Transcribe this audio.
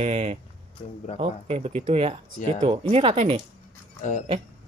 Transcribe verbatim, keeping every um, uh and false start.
Yang beberapa. Oke, begitu ya. Ya. Segitu. Ini rata ini. Eh, Eh.